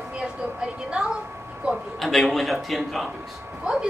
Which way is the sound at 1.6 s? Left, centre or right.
Right.